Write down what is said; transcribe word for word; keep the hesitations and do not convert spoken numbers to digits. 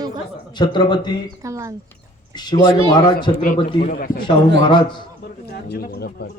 Chhatrapati Shivaji Maharaj, Chhatrapati Shahu Maharaj.